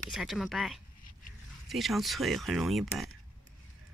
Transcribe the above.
底下这么掰，非常脆，很容易掰。